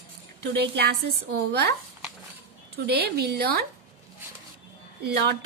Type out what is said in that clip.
Today class is over. Today we learn lot.